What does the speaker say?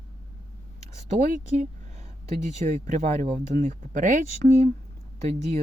стойки, тоді чоловік приварював до них поперечні, тоді.